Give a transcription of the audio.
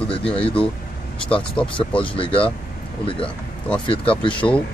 O dedinho aí do start stop, você pode desligar ou ligar. Então a Fiat caprichou.